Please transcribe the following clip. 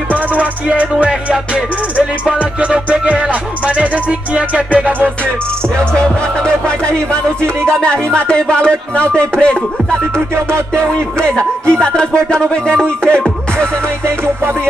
Mano, aqui é no RAP. Ele fala que eu não peguei ela, mas nem Jessiquinha quer pegar você. Eu sou bosta, meu parça rimando, se liga, minha rima tem valor que não tem preço. Sabe por que eu montei uma empresa que tá transportando, vendendo em cerco? Você não entende um pobre.